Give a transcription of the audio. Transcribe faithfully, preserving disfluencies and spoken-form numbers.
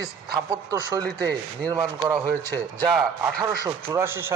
স্থাপত্য শৈলীতে নির্মাণ করা হয়েছে, যা আঠারোশো চুরাশি।